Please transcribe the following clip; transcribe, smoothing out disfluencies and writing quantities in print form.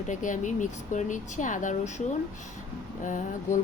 এটাকে আমি মিক্স করে নিচ্ছি। আদা রসুন, গোল।